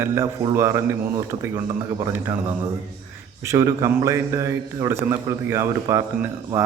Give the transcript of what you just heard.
എല്ലാം full warranty 3 വർഷത്തേക്ക് ഉണ്ടെന്നൊക്കെ പറഞ്ഞിട്ടാണ് തന്നത്. പക്ഷേ ഒരു കംപ്ലൈന്റായിട്ട് അവിടെ ചെന്നപ്പോഴത്തേക്ക് ആ ഒരു പാർട്ടിന്.